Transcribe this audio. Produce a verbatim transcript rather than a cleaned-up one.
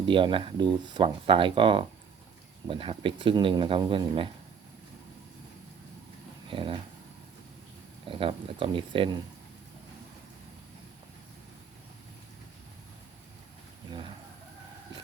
เดียวนะ ดูฝั่งซ้ายก็ เหมือนหักไปครึ่งหนึ่งนะครับเพื่อนๆเห็นไหม เนี่ยนะ นะครับ แล้วก็มีเส้น นะ